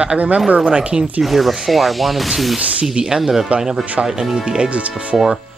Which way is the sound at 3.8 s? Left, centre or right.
Right.